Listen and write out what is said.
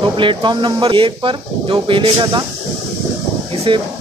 तो platform number 1 पर जो पहले का था, इसे।